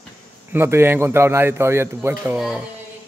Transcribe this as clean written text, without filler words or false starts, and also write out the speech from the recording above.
No te había encontrado nadie todavía en tu puesto.